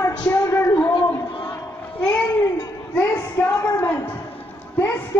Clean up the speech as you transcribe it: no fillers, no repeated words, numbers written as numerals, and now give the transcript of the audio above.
Our children home in this government. This